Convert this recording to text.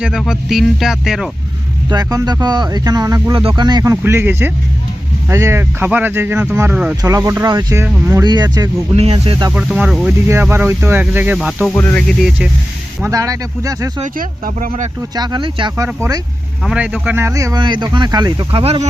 দেখো 3:13। তো এখন দেখো এখানে অনেকগুলো দোকানে এখন খুলে গেছে। এই যে খাবার আছে এখানে, তোমার ছোলা বটরা হয়েছে, মুড়ি আছে, ঘুগনি আছে, তারপর তোমার ওইদিকে আবার ওই তো এক জায়গায় ভাতও করে রেখে দিয়েছে। আমাদের 2:30 পূজা শেষ হয়েছে, তারপর আমরা একটু চা খালি, চা খাওয়ার পরে আমরা এই দোকানে আলি এবং এই দোকানে খালি। তো খাবার।